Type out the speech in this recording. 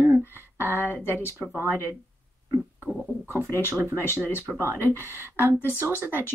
That is provided, or confidential information that is provided, the source of that